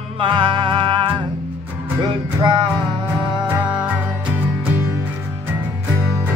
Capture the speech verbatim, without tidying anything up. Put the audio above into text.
I could cry.